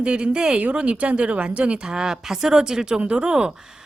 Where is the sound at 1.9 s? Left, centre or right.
Centre.